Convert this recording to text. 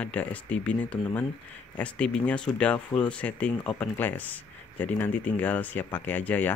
Ada STB nih teman-teman. STB nya sudah full setting open class. Jadi nanti tinggal siap pakai aja ya.